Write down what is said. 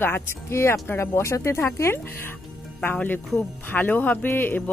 গাছকে আপনারা বসাতে থাকেন, তাহলে খুব ভালো হবে। এবং